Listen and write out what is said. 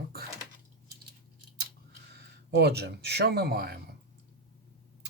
Отже, що ми маємо?